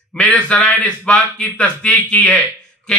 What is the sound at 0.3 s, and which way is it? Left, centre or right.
A man's voice, left.